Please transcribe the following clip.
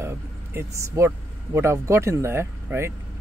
It's what I've got in there, right?